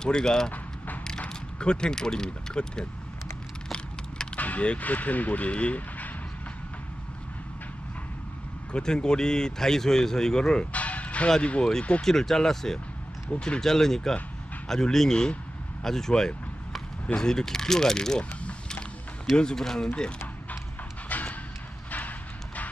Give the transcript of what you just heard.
고리가 커튼 고리입니다. 커튼. 이게 커튼 고리. 커튼 고리 다이소에서 이거를 사가지고 이 꼭지를 잘랐어요. 꼭지를 자르니까 아주 링이 아주 좋아요. 그래서 이렇게 끼워 가지고 연습을 하는데.